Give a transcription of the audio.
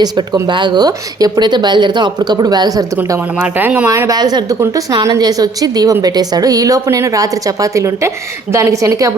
చేసి పెట్టుకోం బ్యాగు. ఎప్పుడైతే బయలుదేరుతాం అప్పటికప్పుడు బ్యాగ్ సర్దుకుంటాం అనమాట. ఇంకా మా ఆయన బ్యాగ్ సర్దుకుంటూ స్నానం చేసి వచ్చి దీపం పెట్టేశాడు. ఈ లోపు నేను రాత్రి చపాతీలు ఉంటే దానికి శనగ.